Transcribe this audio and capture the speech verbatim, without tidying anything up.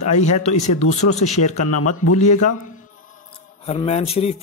आई है तो इसे दूसरों से शेयर करना मत भूलिएगा। हरमैन शरीफ।